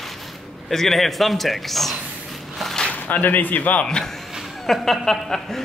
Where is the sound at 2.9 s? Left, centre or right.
Left.